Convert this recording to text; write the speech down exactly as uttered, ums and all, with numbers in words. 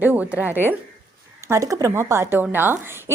ஊத்துறாரு. அதுக்கப்புறமா பார்த்தோன்னா.